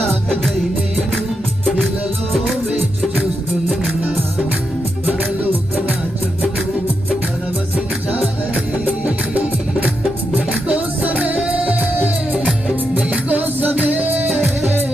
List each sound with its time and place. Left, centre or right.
0.0 s music: centre
8.5 s music: right
13.2 s music: right